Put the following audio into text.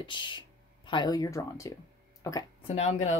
Which pile you're drawn to. Okay, so now I'm gonna